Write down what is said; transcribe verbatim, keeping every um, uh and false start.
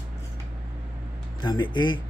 그 다음에 A.